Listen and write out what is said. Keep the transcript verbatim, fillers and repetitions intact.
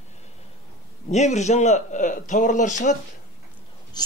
Небір жаңа тауарлар шығады.